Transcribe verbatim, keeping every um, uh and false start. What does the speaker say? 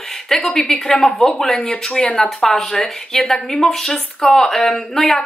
Tego B B krema w ogóle nie czuję na twarzy, jednak mimo wszystko, no jak